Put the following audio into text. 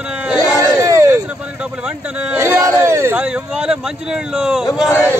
చేసిన పనికి డబ్బులు వెంటనే ఇవ్వాలి. మంచినీళ్ళు.